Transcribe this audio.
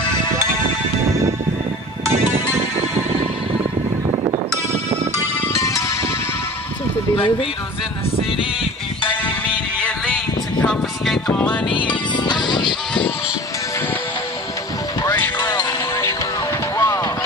Seems to be moving. Black Beatles in the city, be back immediately to confiscate the money. Wow.